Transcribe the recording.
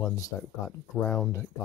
Ones that got ground got